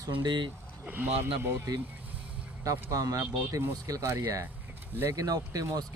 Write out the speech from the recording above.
सुंडी मारना बहुत ही टफ काम है, बहुत ही मुश्किल कार्य है, लेकिन ऑप्टिमोस।